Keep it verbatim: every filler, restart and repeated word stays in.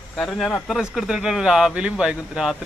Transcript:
കാരണം ഞാൻ അത്ര റിസ്ക് എടുത്തിട്ടാണ് രാവിലെയും വൈകും രാത്രി.